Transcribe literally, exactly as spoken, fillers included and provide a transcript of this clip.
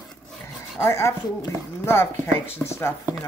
I absolutely love cakes and stuff, you know.